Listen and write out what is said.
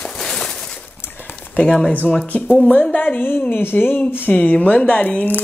Vou pegar mais um aqui. O Mandarine, gente! Mandarine.